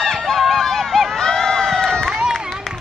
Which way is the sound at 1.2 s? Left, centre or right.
Centre.